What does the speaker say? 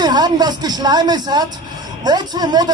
Haben das Geschleime satt. Wozu